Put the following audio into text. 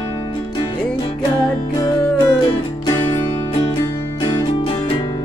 Ain't God good?